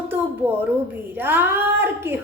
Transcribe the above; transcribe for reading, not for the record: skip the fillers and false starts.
তো বড় বীর আর কেহ।